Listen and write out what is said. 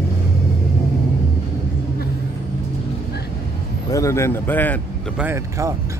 Better than the bad cock.